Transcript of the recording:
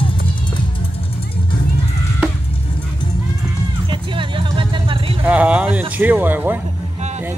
Qué chiva, Dios aguanta el barril. Ajá, bien chivo, güey. Bien.